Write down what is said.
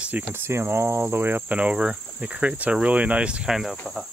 So you can see them all the way up and over. It creates a really nice kind of